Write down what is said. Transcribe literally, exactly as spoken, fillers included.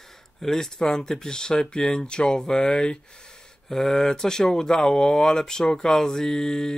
Listwy antyprzepięciowej. Co się udało, ale przy okazji.